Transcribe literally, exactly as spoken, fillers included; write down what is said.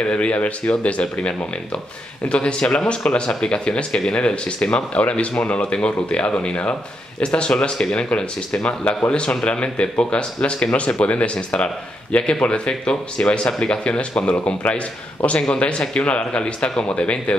Debería haber sido desde el primer momento. Entonces, si hablamos con las aplicaciones que viene del sistema, ahora mismo no lo tengo ruteado ni nada, estas son las que vienen con el sistema, las cuales son realmente pocas las que no se pueden desinstalar, ya que por defecto, si vais a aplicaciones cuando lo compráis, os encontráis aquí una larga lista como de veinte.